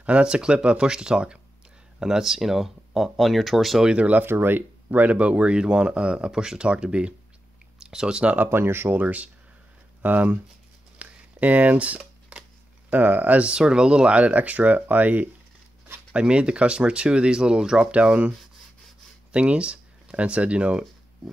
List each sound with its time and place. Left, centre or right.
0.0 s speech: right; by 3.8 s centre
3.8 s speech: right
4.2 s speech: right
4.9 s speech: right
8.4 s speech: right
8.8 s speech: right
11.0 s shuffling cards: right
12.9 s speech: right
13.4 s speech: centre; by 15.2 s right
16.1 s speech: right
17.9 s speech: right
19.3 s speech: right